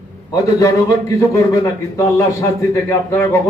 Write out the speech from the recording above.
হয়তো জনগণ কিছু করবে না, কিন্তু আল্লাহর শাস্তি থেকে আপনারা কখন।